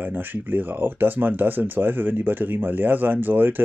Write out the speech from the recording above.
Einer Schieblehre auch, dass man das im Zweifel, wenn die Batterie mal leer sein sollte,